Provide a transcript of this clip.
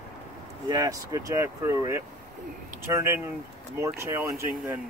Yes, good job, crew. It turned in more challenging than